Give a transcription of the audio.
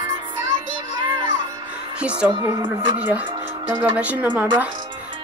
He's so horrific, yeah. Don't go messing on my bro.